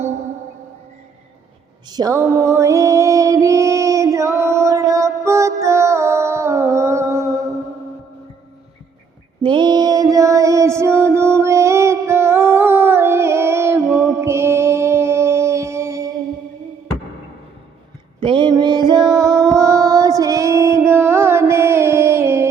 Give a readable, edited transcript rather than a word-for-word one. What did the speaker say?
সময়েরই ঝরা পাতা নিয়ে যায় শুধু ব্যথা বুকে। থেমে যাওয়া সেই গানে।